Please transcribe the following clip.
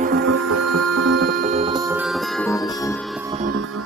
(no speech)